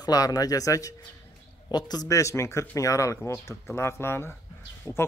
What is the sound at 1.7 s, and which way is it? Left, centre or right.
Speech, left.